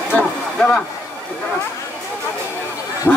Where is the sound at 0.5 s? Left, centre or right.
Centre.